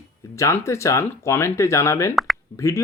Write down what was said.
জানতে চান কমেন্টে জানাবেন। ভিডিও।